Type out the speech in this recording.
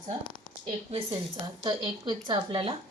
21 inch, तर 21चा आपल्याला.